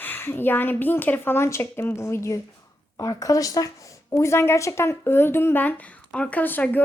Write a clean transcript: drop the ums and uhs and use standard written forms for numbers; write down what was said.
Yani 1000 kere falan çektim bu videoyu. Arkadaşlar, o yüzden gerçekten öldüm ben. Arkadaşlar.